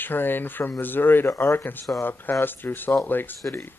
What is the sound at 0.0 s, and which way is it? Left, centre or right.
Speech, left.